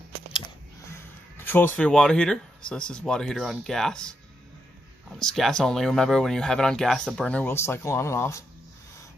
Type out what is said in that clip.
Controls for your water heater. So this is water heater on gas. It's gas only. Remember, when you have it on gas, the burner will cycle on and off.